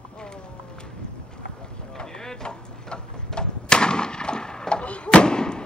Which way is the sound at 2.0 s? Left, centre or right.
Centre.